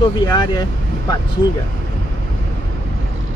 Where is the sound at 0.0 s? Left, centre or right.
Centre.